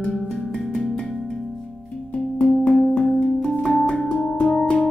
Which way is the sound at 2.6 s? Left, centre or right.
Left.